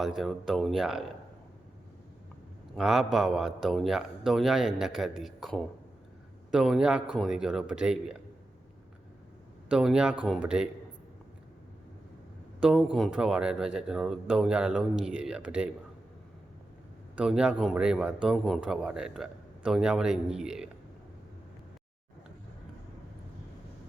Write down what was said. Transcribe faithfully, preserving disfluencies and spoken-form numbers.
ကျွန်တော်တို့သုညဗျ။ငါးပါဝါသုည သုညရဲ့နက္ခတ်ဒီခွန်သုညခွန်ဒီကျွန်တော်တို့ပဒိတ်ဗျ။သုညခွန်ပဒိတ်သုံးခွန်ထွက်သွားတဲ့အတွက်ကျွန်တော်တို့သုညတစ်လုံးညှိတယ်ဗျ။ပဒိတ်မှာသုညခွန်ပဒိတ်မှာသုံးခွန်ထွက်သွားတဲ့အတွက်သုညပဒိတ်ညှိတယ်ဗျ။